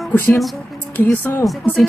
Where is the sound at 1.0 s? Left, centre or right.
Left.